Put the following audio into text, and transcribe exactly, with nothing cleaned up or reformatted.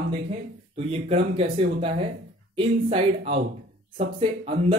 देखें तो ये क्रम कैसे होता है, इनसाइड आउट, सबसे अंदर।